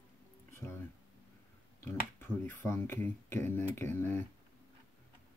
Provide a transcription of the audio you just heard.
So that looks pretty funky. Getting there, getting there.